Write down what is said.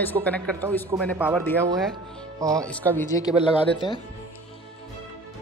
इसको कनेक्ट करता हूँ। इसको मैंने पावर दिया हुआ है और इसका VGA cable लगा देते हैं।